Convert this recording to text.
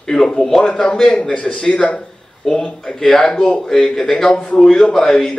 Y los pulmones también necesitan que algo que tenga un fluido para evitar.